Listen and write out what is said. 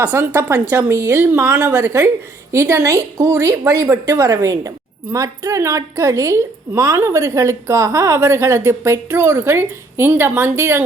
வசந்த பஞ்சமியில் மாணவர்கள் இதனை கூறி வழிபட்டு வர வேண்டும். மற்ற நாட்களில் மாணவர்களுக்காக அவர்களது பெற்றோர்கள் இந்த மந்திரங்களை.